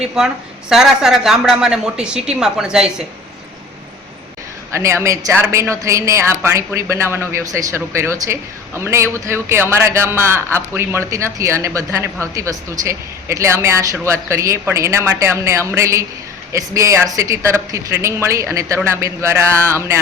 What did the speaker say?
પણ સારા સારા ગામડામાં અને મોટી સિટીમાં પણ જાય છે. અને અમે ચાર બહેનો થઈને આ પાણીપુરી બનાવવાનો વ્યવસાય શરૂ કર્યો છે. અમને એવું થયું કે અમારા ગામમાં આ પૂરી મળતી નથી અને બધાને ભાવતી વસ્તુ છે, એટલે અમે આ શરૂઆત કરીએ. પણ એના માટે અમને અમરેલી એસબીઆઈ આરસેટી તરફથી ટ્રેનિંગ મળી અને તરુણાબેન દ્વારા અમને.